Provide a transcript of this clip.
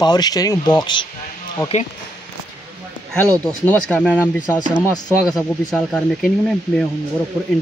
Power steering box. Okay, hello दोस्त, नमस्कार। मेरा नाम विशाल शर्मा, स्वागत है आपको विशाल कार मैकेनिक में। मैं हूँ गोरखपुर।